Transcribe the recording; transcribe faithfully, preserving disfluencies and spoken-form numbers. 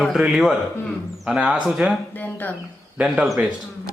ન્યુટ્રી liver. અને આ શું છે? Dental. Dental paste.